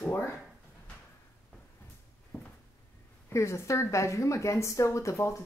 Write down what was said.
Floor. Here's a third bedroom, again, still with the vaulted